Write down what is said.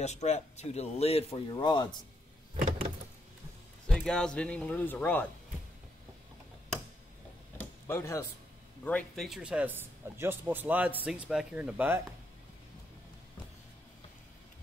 Strap to the lid for your rods. See guys, didn't even lose a rod. Boat has great features, has adjustable slide seats back here in the back.